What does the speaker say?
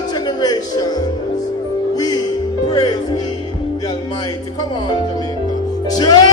Generations, we praise He, the Almighty. Come on, Jamaica.